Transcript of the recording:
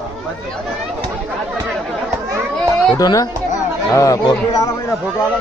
Photo ना? हा, photo.